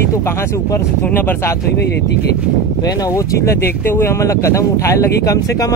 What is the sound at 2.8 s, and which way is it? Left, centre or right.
Speech, left.